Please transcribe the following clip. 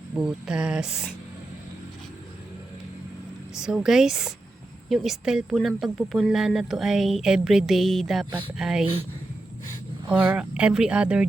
Butas. So guys, yung style po ng pagpupunla na to ay everyday dapat ay or every other.